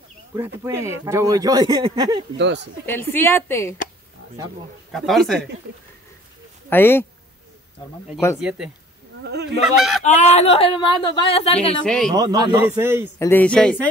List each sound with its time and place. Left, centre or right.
0.4 s speech: centre
2.3 s speech: right
2.9 s a woman's voice: centre
4.9 s speech: centre
6.7 s a woman's voice: centre
8.4 s speech: centre
10.0 s speech: left
11.8 s speech: centre
12.1 s speech: centre
13.2 s a woman's voice: centre